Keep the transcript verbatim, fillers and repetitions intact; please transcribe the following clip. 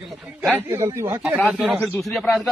हैं? गलती वहाँ की अपराध करो, फिर दूसरी अपराध करो।